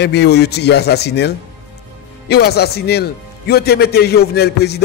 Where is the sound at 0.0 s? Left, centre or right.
Left.